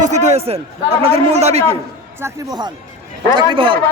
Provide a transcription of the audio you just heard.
উপস্থিত হয়েছেন, আপনাদের মূল দাবি কি? চাকরি বহাল। চাকরি বহাল।